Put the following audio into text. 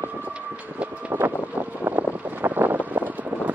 (no speech)